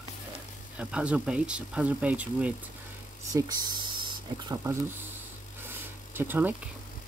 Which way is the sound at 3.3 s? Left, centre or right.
Centre.